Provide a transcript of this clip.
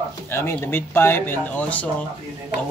I mean the mid pipe and also the